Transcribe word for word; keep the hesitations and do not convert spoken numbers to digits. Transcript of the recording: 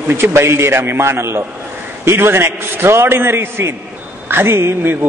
నుంచి బయలుదేరాం విమానంలో. It was an extraordinary scene. అది మీకు.